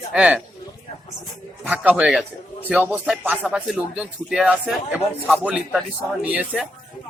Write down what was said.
হ্যাঁ, ধাক্কা হয়ে গেছে। সে অবস্থায় পাশাপাশি লোকজন ছুটে আসে এবং শাবল ইত্যাদি সহ নিয়ে এসে।